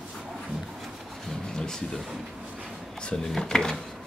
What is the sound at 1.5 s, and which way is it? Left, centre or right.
Speech, centre.